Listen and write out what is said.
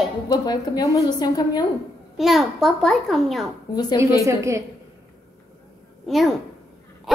O papai é o caminhão, mas você é um caminhão. Não, papai é caminhão. E Você é o quê? Você é o quê? Não.